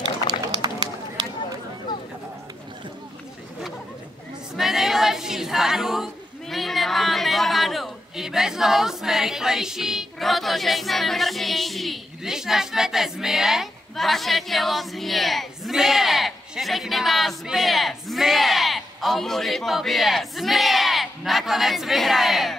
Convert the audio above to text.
Jsme nejlepší z hadů, my nemáme vadu. I bez nohou jsme rychlejší, protože jsme mršnější. Když naštvete zmije, vaše tělo zhnije. Zmije! Všechny vás zbije. Zmije! Obludy pobije. Zmije! Nakonec vyhraje.